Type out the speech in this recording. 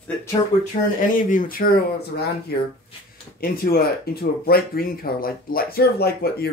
That would turn any of the materials around here into a bright green color, like sort of like what your